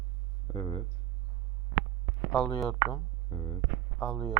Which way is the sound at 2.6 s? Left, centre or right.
Centre.